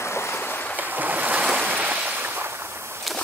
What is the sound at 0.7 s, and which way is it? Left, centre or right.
Boat, right.